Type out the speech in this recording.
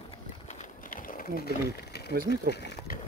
Ну, блин, возьми трубку.